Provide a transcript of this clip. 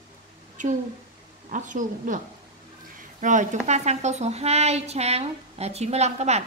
True, true cũng được. Rồi chúng ta sang câu số 2 trang 95 các bạn.